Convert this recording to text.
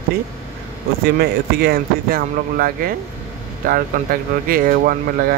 उसी के NC से हम लोग लाके स्टार कॉन्टैक्टर की A1 में लगाए।